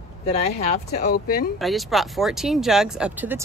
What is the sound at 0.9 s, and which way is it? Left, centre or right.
Speech, left.